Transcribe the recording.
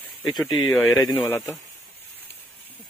एकचोटि हेराइदिनु होला त।